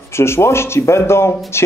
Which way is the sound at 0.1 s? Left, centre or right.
Left.